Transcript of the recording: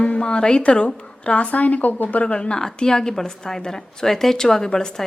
ನಮ್ಮ ರೈತರು ರಾಸಾಯನಿಕ ಗೊಬ್ಬರಗಳನ್ನ ಅತಿಯಾಗಿ ಬಳಸ್ತಾ ಇದ್ದಾರೆ. ಸೊ ಯಥೇಚ್ಛವಾಗಿ ಬಳಸ್ತಾ.